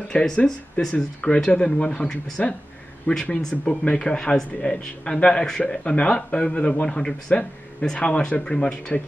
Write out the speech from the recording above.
Cases, this is greater than 100%, which means the bookmaker has the edge. And that extra amount over the 100% is how much they're pretty much taking.